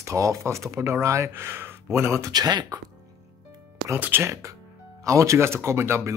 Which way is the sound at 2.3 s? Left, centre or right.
Right.